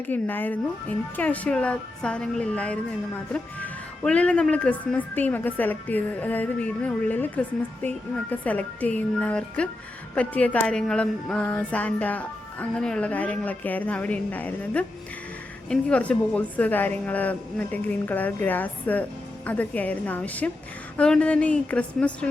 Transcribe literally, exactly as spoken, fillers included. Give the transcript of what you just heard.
ഉണ്ടായിരുന്നു. എനിക്കാവശ്യമുള്ള സാധനങ്ങളില്ലായിരുന്നു എന്ന് മാത്രം. ഉള്ളിൽ നമ്മൾ ക്രിസ്മസ് തീമൊക്കെ സെലക്ട് ചെയ്ത്, അതായത് വീടിന് ഉള്ളിൽ ക്രിസ്മസ് തീമൊക്കെ സെലക്ട് ചെയ്യുന്നവർക്ക് പറ്റിയ കാര്യങ്ങളും സാന്റ അങ്ങനെയുള്ള കാര്യങ്ങളൊക്കെ ആയിരുന്നു അവിടെ ഉണ്ടായിരുന്നത്. എനിക്ക് കുറച്ച് ബോൾസ് കാര്യങ്ങൾ, മറ്റേ green colour grass അതൊക്കെയായിരുന്നു ആവശ്യം. അതുകൊണ്ട് തന്നെ ഈ ക്രിസ്മസ്.